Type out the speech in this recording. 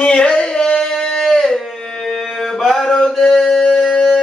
Yeah, bari odi.